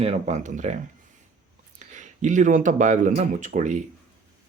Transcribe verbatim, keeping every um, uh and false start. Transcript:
ಏನಪ್ಪ ಅಂತಂದರೆ, ಇಲ್ಲಿರುವಂಥ ಬಾಗಿಲನ್ನು ಮುಚ್ಕೊಳ್ಳಿ.